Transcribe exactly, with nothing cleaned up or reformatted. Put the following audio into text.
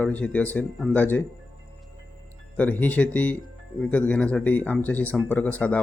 शेती असेल अंदाजे. तर ही शेती विकत घेण्यासाठी आमच्याशी संपर्क साधावा.